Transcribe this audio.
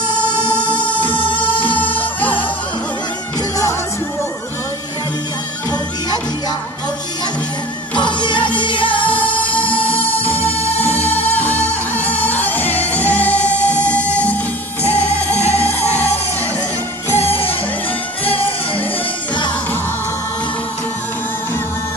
들어주오. 어이야이야 어기야기야 어기야기야 어기야기야.